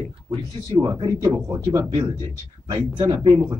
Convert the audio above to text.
O di tlisediwa ka ditebogo ke ba Build It, baitsanape mo go.